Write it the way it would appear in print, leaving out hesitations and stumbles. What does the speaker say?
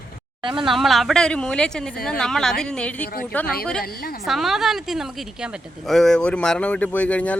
പറയുമ്പോൾ നമ്മൾ അവിടെ ഒരു മൂലയിൽ ചെന്നിരുന്ന് നമ്മൾ അതിരുന്ന് എഴുതി കൂട്ടോ, നമുക്കൊരു സമാധാനത്തിൽ നമുക്ക് ഇരിക്കാൻ പറ്റത്തില്ല. ഒരു മരണ വീട്ടിൽ പോയി കഴിഞ്ഞാൽ.